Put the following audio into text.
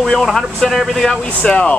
We own 100% of everything that we sell.